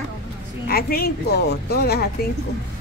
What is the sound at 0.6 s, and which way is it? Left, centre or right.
A woman's voice, left.